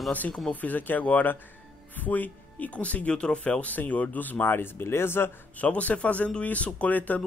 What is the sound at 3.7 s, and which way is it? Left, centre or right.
Speech, left.